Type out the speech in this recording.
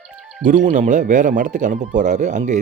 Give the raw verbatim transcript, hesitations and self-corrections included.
குருவும் நம்மளை வேறு மடத்துக்கு அனுப்ப போகிறாரு. அங்கே.